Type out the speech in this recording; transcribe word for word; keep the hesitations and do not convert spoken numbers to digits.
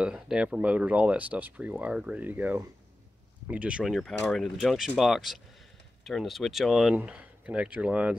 The damper motors, all that stuff's pre-wired, ready to go. You just run your power into the junction box, turn the switch on, connect your lines.